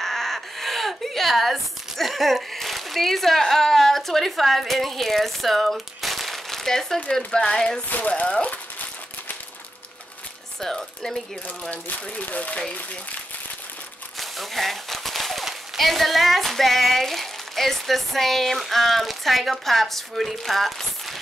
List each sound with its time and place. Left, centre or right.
0.0 s a sound: centre
7.0 s speech: centre
8.2 s a sound: left
10.6 s speech: centre
11.7 s speech: left
14.2 s speech: centre